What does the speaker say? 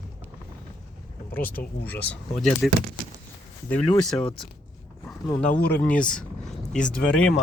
Просто ужас. От я дивлюся, от, ну, на уровні із дверима.